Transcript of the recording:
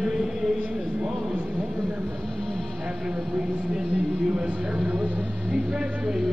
Aviation as long as he can remember. After a brief stint in the U.S. Air Force, he graduated.